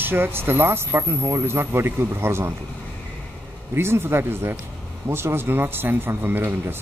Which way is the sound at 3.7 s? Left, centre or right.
Right.